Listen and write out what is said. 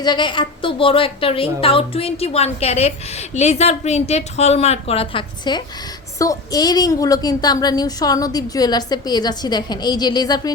জায়গায় এত বড় একটা রিং, তাও 21 carat laser printed hallmark করা থাকছে। সো এই রিংগুলো কিন্তু আমরা নিউ স্বর্ণদ্বীপ জুয়েলার্সে পেয়ে যাচ্ছি। দেখেন এই যে লেজার।